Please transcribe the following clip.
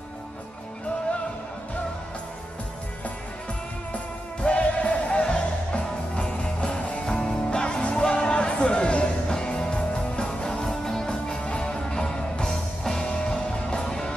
That's what I say.